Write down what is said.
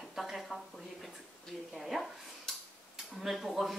دقيقة وهي كاعيه. Mais pour revenir.